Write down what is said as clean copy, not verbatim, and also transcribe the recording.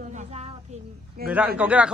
Người Dao thì Người Dao có nghĩa là.